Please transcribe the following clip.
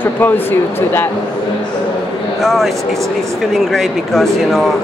Propose you to that? Oh, it's feeling great because, you know,